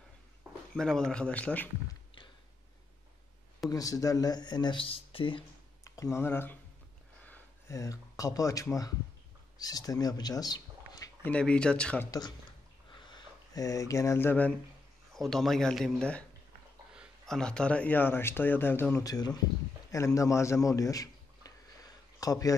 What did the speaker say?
Merhabalar arkadaşlar. Bugün sizlerle NFC kullanarak kapı açma sistemi yapacağız. Yine bir icat çıkarttık. Genelde ben odama geldiğimde anahtarı ya araçta ya da evde unutuyorum. Elimde malzeme oluyor. Kapıyı